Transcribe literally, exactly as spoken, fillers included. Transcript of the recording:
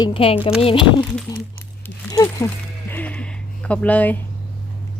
ติ่งแข่งก็มีนี่ ครบเลย